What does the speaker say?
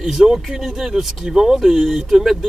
Ils n'ont aucune idée de ce qu'ils vendent et ils te mettent des